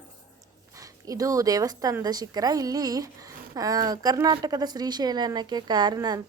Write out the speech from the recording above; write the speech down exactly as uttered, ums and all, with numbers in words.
ಇದು ದೇವಸ್ಥಾನದ ಶಿಖರ. ಇಲ್ಲಿ ಕರ್ನಾಟಕದ ಶ್ರೀಶೈಲ ಅನ್ನೋಕ್ಕೆ ಕಾರಣ.